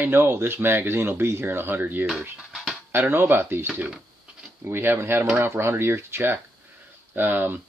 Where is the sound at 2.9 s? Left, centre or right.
Right.